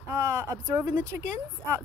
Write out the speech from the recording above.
Observing the chickens.